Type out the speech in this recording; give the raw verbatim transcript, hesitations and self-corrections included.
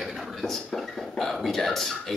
The number is. Uh, we get a